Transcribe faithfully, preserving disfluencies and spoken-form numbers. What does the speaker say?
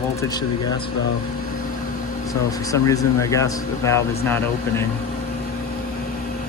Voltage to the gas valve. So for some reason the gas valve is not opening.